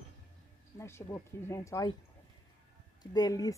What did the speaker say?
Nós chegou aqui, gente, olha que delícia.